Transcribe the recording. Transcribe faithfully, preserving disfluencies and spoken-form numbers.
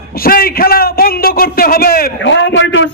সেই খেলা বন্ধ করতে হবে। অবৈধ।